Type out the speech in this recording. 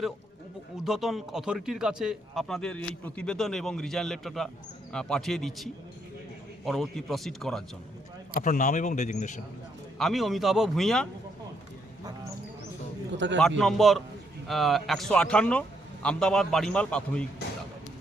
ঊর্ধ্বতন অথরিটির কাছে আপনাদের এই প্রতিবেদন এবং রিজাইন লেটারটা পাঠিয়ে দিচ্ছি পরবর্তী প্রসিড করার জন্য। আপনার নাম এবং ডেজিগনেশন? আমি অমিতাভ ভূঁইয়া, পার্ট নম্বর 158, আমদাবাদ বাড়িমাল প্রাথমিক বিদ্যালয়।